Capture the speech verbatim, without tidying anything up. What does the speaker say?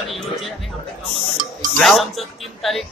येवचे आनी आपल्या कामां करचे. आयज आमचो तीन तारीख.